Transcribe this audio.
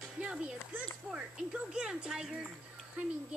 Now be a good sport and go get 'em, Tiger. I mean, get.